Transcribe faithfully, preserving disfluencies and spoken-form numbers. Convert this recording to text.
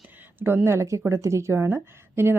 എന്നിട്ട് ഒന്ന് ഇളക്കി കൊടുത്തിരിക്കുവാണ്. ഇനി.